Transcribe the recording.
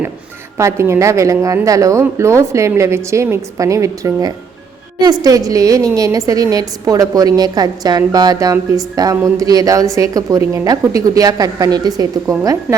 பார்த்தீங்கன்னா விலங்கு அந்த அளவு லோ ஃப்ளேமில் வச்சே மிக்ஸ் பண்ணி விட்டுருங்க. இந்த ஸ்டேஜ்லேயே நீங்கள் என்ன சரி நெட்ஸ் போட போகிறீங்க, கச்சான், பாதாம், பிஸ்தா, முந்திரி ஏதாவது சேர்க்க போகிறீங்கன்னா குட்டி குட்டியாக கட் பண்ணிவிட்டு சேர்த்துக்கோங்க.